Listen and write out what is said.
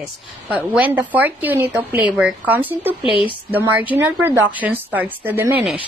But when the fourth unit of labor comes into place, the marginal production starts to diminish.